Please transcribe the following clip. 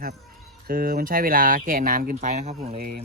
ครับ คือมันใช้เวลาแกะนานเกินไปนะครับ ผมเลย